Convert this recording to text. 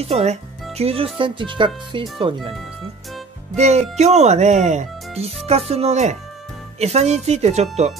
槽ね、90センチ規格水槽になりますね。で、今日はね、ディスカスのね、餌についてちょっと